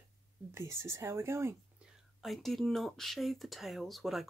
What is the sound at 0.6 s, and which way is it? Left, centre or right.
Speech, right.